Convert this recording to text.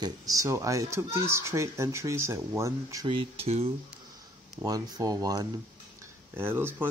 Okay, so I took these trade entries at 132, 141, and at those points.